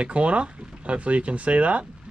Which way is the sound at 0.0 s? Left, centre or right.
Right.